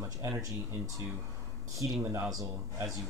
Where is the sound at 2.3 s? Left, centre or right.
Right.